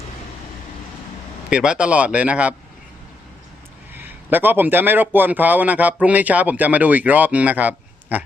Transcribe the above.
ปิดไว้ตลอดเลยนะครับ แล้วก็ผมจะไม่รบกวนเขานะครับ พรุ่งนี้เช้าผมจะมาดูอีกรอบนึงนะครับ